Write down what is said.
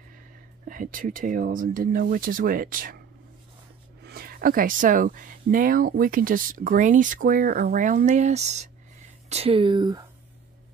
I had two tails and didn't know which is which. Okay, so now we can just granny square around this to